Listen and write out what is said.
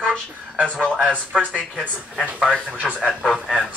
Coach, as well as first aid kits and fire extinguishers at both ends.